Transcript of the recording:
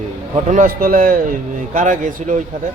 ঘটনাস্থলে কারা গেছিল ওইখানে?